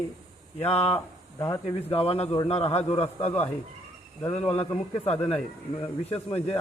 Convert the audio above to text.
या 10 ते 20 गावांना जोडणारा हा जो रस्ता जो आहे दळणवळणाचं मुख्य साधन आहे. विशेष म्हणजे.